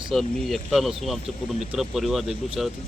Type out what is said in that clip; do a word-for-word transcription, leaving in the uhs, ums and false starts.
मी एकटा नसून आमचे पूर्ण मित्र परिवार, देगलूर शहरातील.